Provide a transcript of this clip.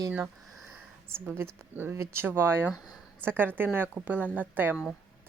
Себе відчуваю. Цю картину я купила на Тему.